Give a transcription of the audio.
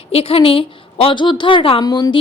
এখানে অযোধ্যার রাম মন্দির।